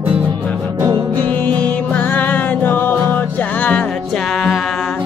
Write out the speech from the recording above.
Mama Boogie man o cha-cha.